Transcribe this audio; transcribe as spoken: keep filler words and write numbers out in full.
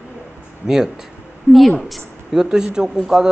Mute. Mute. 이거 뜻이 조금 까다.